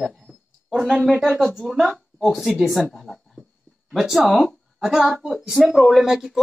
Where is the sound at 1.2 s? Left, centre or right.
Centre.